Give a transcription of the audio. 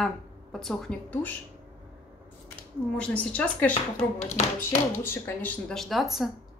Подсохнет тушь. Можно сейчас, конечно, попробовать, но вообще лучше, конечно, дождаться.